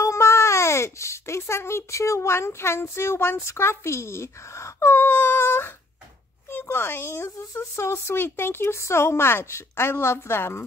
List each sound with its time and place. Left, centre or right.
0.0 s speech: left